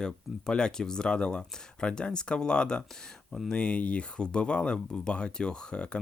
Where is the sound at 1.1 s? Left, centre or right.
Left.